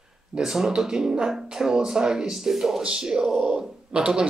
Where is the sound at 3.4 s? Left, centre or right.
Right.